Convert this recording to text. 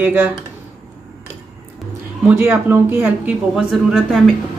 मुझे आप लोगों की हेल्प की बहुत ज़रूरत है।